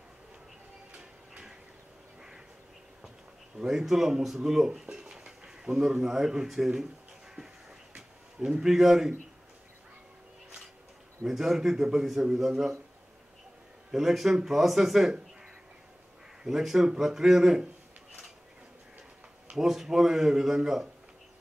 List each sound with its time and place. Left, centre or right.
0.9 s music: centre
3.5 s a man's voice: centre
8.5 s a man's voice: centre
11.2 s a man's voice: centre
13.9 s speech: centre
16.4 s a man's voice: centre
19.5 s a man's voice: centre